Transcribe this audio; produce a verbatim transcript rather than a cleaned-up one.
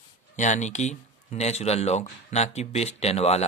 यानी कि natural log, ना कि बेस टेन वाला।